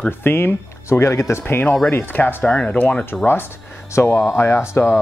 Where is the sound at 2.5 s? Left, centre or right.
Centre.